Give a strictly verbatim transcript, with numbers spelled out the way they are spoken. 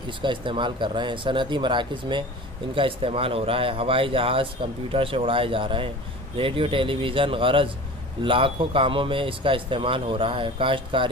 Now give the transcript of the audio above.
इसका इस्तेमाल कर रहे हैं। सनअती मराकिज़ में इनका इस्तेमाल हो रहा है। हवाई जहाज़ कंप्यूटर से उड़ाए जा रहे हैं। रेडियो, टेलीविज़न, गरज़ लाखों कामों में इसका इस्तेमाल हो रहा है। काश्तकारी।